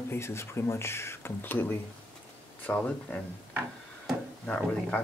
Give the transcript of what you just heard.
Paste is pretty much completely solid and not really.